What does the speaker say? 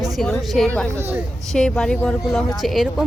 ছিল, সেই বাড়িঘরগুলো হচ্ছে এরকম।